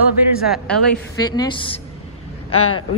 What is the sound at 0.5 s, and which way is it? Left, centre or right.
Speech, centre.